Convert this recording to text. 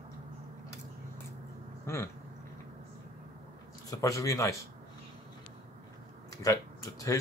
Surprisingly nice. Like the taste.